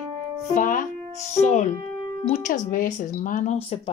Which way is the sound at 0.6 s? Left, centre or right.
Left.